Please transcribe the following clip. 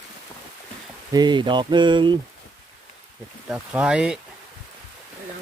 ที่ดอกหนึ่ง เห็ดตะไคร้